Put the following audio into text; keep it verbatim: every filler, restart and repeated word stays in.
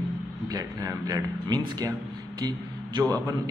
Blood blood means क्या कि जो अपन।